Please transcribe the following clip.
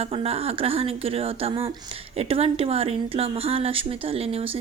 కాకుండా ఆగ్రహానికి గురి అవుతామో ఎటువంటి వారు ఇంట్లో మహాలక్ష్మి తల్లి.